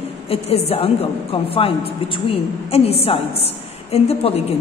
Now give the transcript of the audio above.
It is the angle confined between any sides in the polygon.